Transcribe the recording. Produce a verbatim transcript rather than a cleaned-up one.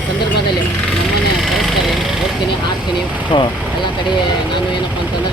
ಸಂದರ್ಭದಲ್ಲಿ ನಮ್ಮನ್ನೇ ಕರೆಸ್ತಾರೆ, ಹೋಗ್ತೀನಿ, ಹಾಡ್ತೀನಿ. ಹಾಂ. ಎಲ್ಲ ಕಡೆ ನಾನು ಏನಪ್ಪ ಅಂತಂದ್ರೆ.